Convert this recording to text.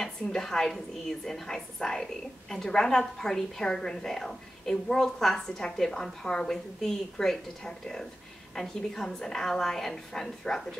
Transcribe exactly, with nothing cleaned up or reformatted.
Seem to hide his ease in high society. And to round out the party, Peregrine Vale, a world-class detective on par with the great detective, and he becomes an ally and friend throughout the journey.